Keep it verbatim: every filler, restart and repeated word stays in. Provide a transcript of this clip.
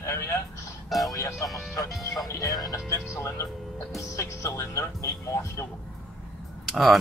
Area. Uh, we have some obstructions from the air, and the fifth cylinder and the sixth cylinder need more fuel. Oh.